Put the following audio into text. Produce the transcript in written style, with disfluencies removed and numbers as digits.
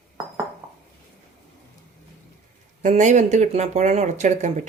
നന്നായി വെന്ത് കിട്ടണം, അപ്പോഴാണ് ഉടച്ചെടുക്കാൻ പറ്റും.